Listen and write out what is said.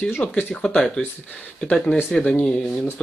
Жидкости хватает, то есть питательные среды, они не настолько.